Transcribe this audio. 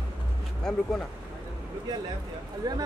Ma'am रुको ना।